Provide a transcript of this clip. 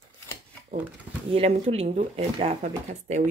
Ó, e ele é muito lindo, é da Faber-Castell.